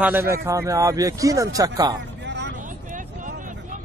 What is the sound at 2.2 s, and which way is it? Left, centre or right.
Vehicle, right.